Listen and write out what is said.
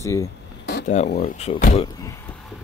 See if that works real quick.